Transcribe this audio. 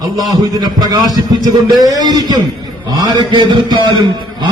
അള്ളാഹു ഇതിനെ പ്രകാശിപ്പിച്ചുകൊണ്ടേയിരിക്കും. ആരൊക്കെ എതിർത്താലും.